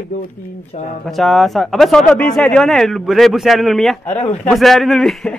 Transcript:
2 3 4 50। अबे 100 तो 20 है दियो ना रे बुसियारी नुल मिया। अरे बुसियारी नुल मिया।